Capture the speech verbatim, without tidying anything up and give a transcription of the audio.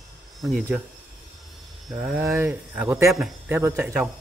Có nhìn chưa? Đấy, à có tép này, tép nó chạy trong.